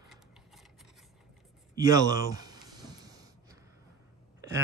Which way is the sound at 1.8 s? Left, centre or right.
Centre.